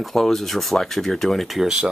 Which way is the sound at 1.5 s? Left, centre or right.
Centre.